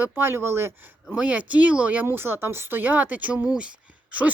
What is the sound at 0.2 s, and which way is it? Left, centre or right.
Speech, right.